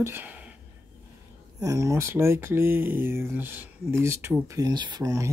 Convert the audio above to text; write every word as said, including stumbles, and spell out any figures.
And most likely is these two pins from here.